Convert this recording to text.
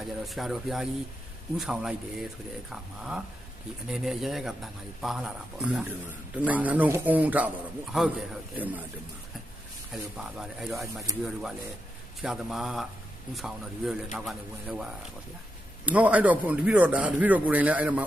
ကျတော့ဆရာတော်ဘုရားကြီးဦးဆောင်လိုက်တယ်ဆိုတဲ့အခါမှာဒီအနေနဲ့အရရကတန်ခါကြီးပါလာတာပေါ့ဗျာ တနိုင်ငံလုံးအုံးထသွားတော့ပေါ့။ ဟုတ်တယ်ဟုတ်တယ်။ တင်ပါတင်ပါ။ အဲ့လိုပါသွားတယ်အဲ့တော့အဲ့မှာတပည့်တော်တို့ကလည်းဆရာသမားဦးဆောင်တော့တပည့်တော်လည်းနောက်ကနေဝင်လောက်ရတာပေါ့ဗျာ။ ဟောအဲ့တော့တပည့်တော်ဒါတပည့်တော်ကိုယ်တိုင်လည်းအဲ့ဒါမှာ။